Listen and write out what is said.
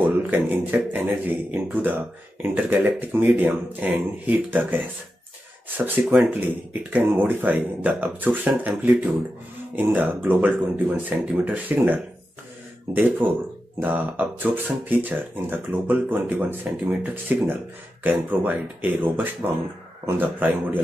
Hole can inject energy into the intergalactic medium and heat the gas. Subsequently, it can modify the absorption amplitude in the global 21 cm signal. Therefore, the absorption feature in the global 21 cm signal can provide a robust bound on the primordial.